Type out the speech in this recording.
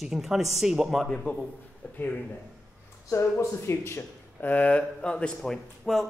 You can kind of see what might be a bubble appearing there. So what's the future at this point? Well,